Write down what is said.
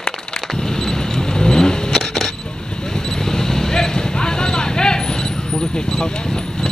ホルヘ・カ。